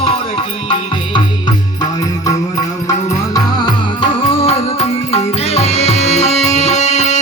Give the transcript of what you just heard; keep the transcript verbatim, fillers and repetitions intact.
ગોરટી રે. ગાય ગૌરવ વાલા ગોરતી રે.